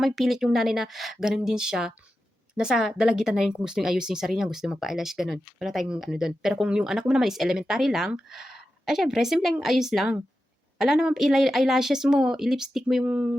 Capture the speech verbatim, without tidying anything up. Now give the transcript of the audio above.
Mapilit yung nanay na gano'n din siya. Nasa dalagitan na yun kung gusto niyang ayusin yung sarili niya, gusto magpa-eyelash, gano'n. Wala tayong ano dun. Pero kung yung anak mo naman is elementary lang, ay siyempre simpleng ayos lang. Alangan naman eyelashes mo, i-lipstick mo yung.